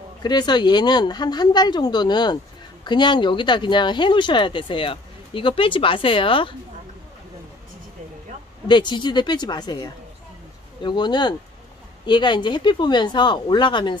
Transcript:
그래서 얘는 한 달 정도는 그냥 여기다 그냥 해 놓으셔야 되세요. 이거 빼지 마세요. 지지대를요? 네, 지지대 빼지 마세요. 요거는 얘가 이제 햇빛 보면서 올라가면서.